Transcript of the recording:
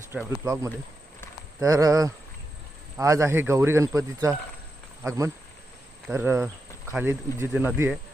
Travel ब्लॉगमध्ये. तर आज आहे गौरी गणपतीचा आगमन. तर खाली जिथे नदी आहे.